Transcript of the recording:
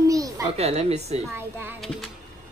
Okay, let me see. My daddy.